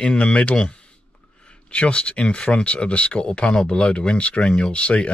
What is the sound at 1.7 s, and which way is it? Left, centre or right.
A man's voice, left.